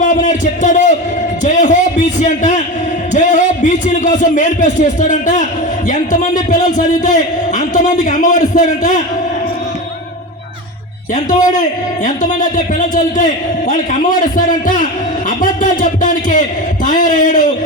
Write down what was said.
బాబు నాయుడు చెప్తాడు జయహో బీసీ అంట, జయహో బీసీల కోసం మేనిఫెస్టో ఇస్తాడంట. ఎంతమంది పిల్లలు చదివితే అంతమందికి అమ్మఒడి ఇస్తాడంట. ఎంతమంది అయితే పిల్లలు చదివితే వాళ్ళకి అమ్మఒడి ఇస్తాడంట. అబద్ధాలు చెప్పడానికి తయారయ్యాడు.